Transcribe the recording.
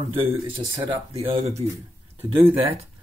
To do is to set up the overview. To do that,